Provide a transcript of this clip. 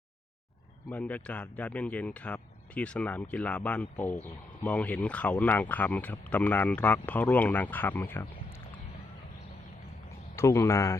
บรรยากาศยามเย็นๆครับ ที่สนามกีฬาบ้านโป่ง มองเห็นเขานางคำครับตำนานรักพระร่วงนางคำครับ ทุ่งนา